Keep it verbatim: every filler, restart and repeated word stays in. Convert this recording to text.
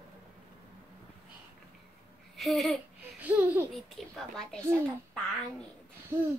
你听爸爸等下他打你。